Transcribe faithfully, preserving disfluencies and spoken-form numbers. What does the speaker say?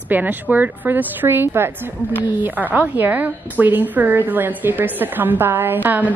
Spanish word for this tree, but we are all here waiting for the landscapers to come by. Um,